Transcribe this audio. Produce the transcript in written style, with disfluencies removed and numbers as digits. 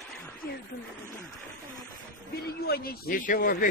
Белье неси. Ничего.